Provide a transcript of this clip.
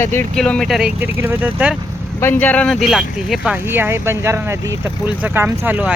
1.5 kilometre, 1-1.5 kilometre तर बंजारा नदी लागते. हे पहा, ही आहे बंजारा नदी. इथं पूलचं काम चालू आहे.